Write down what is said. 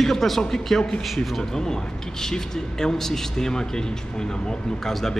Explica, pessoal, o que é o Quick Shifter. Pronto, vamos lá. Quick Shift é um sistema que a gente põe na moto, no caso da